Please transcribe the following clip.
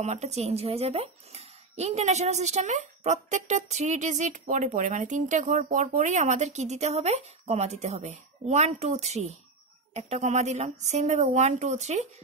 কমাটা change হয়ে যাবে। International সিস্টেমে প্রত্যেকটা 3 ডিজিট পরে পরে, মানে তিনটে ঘর পর পরেই আমাদের কি দিতে হবে? কমা দিতে হবে। 1 2 3 একটা কমা দিলাম, সেমভাবে 1 2 3।